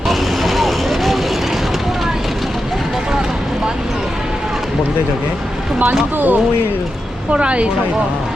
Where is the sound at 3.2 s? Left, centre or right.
Centre.